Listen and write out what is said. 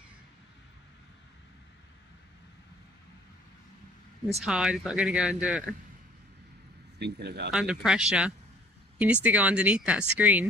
It's hard, he's not going to go and do it. Thinking about under pressure. He needs to go underneath that screen.